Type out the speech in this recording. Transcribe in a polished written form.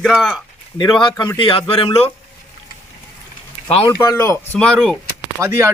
విగ్రహ నిర్వాహక కమిటీ ఆధ్వర్యంలో పాములపాడులో సుమారు 10